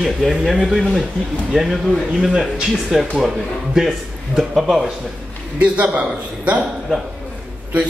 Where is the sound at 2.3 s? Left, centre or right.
Centre.